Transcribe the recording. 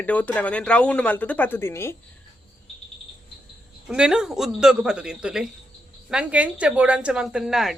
ಒತ್ತುನಾಗ ಒಂದೇನು ರೌಂಡ್ ಮಲ್ತದ ಪತ್ತುದಿನಿ. ಉಂದೇನು ಉದ್ದೋಗು ಪತ್ತುದಿನಿ ತುಲೆ. ನಂಗೆ ಎಂಚ ಬೋಡು ಅಂಚ ಮಲ್ತುಂಡ.